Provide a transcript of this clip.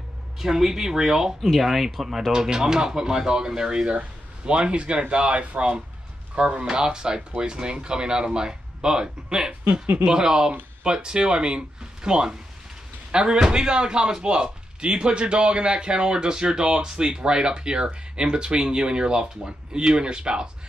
Can we be real? Yeah, I ain't putting my dog in. I'm not putting my dog in there either. One, he's going to die from carbon monoxide poisoning coming out of my butt. But two, I mean, come on. Everybody, leave down in the comments below. Do you put your dog in that kennel, or does your dog sleep right up here in between you and your loved one, you and your spouse?